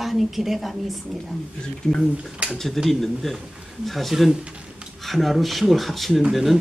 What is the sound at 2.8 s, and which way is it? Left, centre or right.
A woman's voice, centre.